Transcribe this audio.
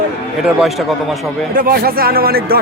এটার বয়সটা কত মাস হবে? এটা বয়স আছে আনুমানিক 10।